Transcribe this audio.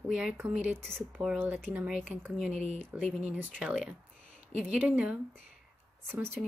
We are committed to support Latin American community living in Australia. If you don't know, Somos.